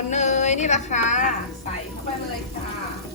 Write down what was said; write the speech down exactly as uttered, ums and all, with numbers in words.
เนยนี่แหละค่ะ ใส่เข้าไปเลยค่ะ